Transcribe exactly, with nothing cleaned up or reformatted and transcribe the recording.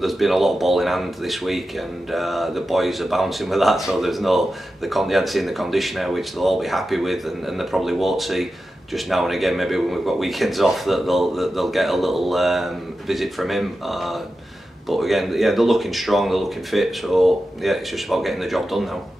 There's been a lot of ball in hand this week, and uh, the boys are bouncing with that, so there's no, the con- they haven't seen the conditioner, which they'll all be happy with, and, and they probably won't see just now and again, maybe when we've got weekends off, that they'll, that they'll get a little um, visit from him. Uh, but again, yeah, they're looking strong, they're looking fit, so yeah, it's just about getting the job done now.